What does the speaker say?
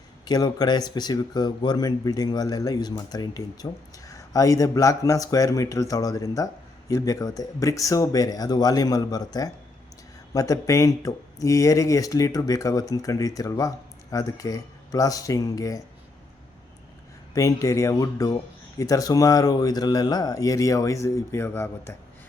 ಕೆಲವು ಕಡೆ specific government building ಅಲ್ಲೆಲ್ಲ ಯೂಸ್ ಮಾಡ್ತಾರೆ 8 ಇಂಚು. ಇದು ಬ್ಲಾಕ್ನ ಸ್ಕ್ವೇರ್ ಮೀಟ್ರಲ್ಲಿ ತೊಗೊಳೋದ್ರಿಂದ ಇಲ್ಲಿ ಬೇಕಾಗುತ್ತೆ. ಬ್ರಿಕ್ಸು ಬೇರೆ, ಅದು ವಾಲ್ಯೂಮಲ್ಲಿ ಬರುತ್ತೆ. ಮತ್ತು ಪೇಂಟು, ಈ ಏರಿಯಾಗೆ ಎಷ್ಟು ಲೀಟ್ರ್ ಬೇಕಾಗುತ್ತೆ ಅಂತ ಕಂಡುಹಿಡಿತೀರಲ್ವ, ಅದಕ್ಕೆ ಪ್ಲಾಸ್ಟ್ರಿಂಗ್ಗೆ, paint area, wood, ಈ ಥರ ಸುಮಾರು ಇದರಲ್ಲೆಲ್ಲ ಏರಿಯಾ ವೈಸ್ ಉಪಯೋಗ ಆಗುತ್ತೆ.